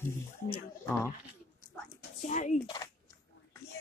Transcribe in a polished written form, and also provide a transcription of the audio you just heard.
No. Aw. Daddy.